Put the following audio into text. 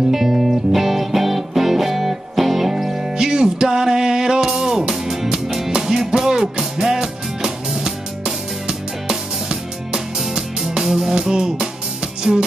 You've done it all. You broke every code. You're a rebel to